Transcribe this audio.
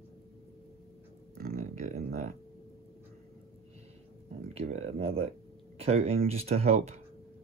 And then get in there and give it another coating just to help.